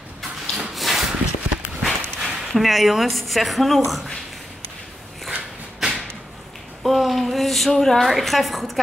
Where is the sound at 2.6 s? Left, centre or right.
Centre.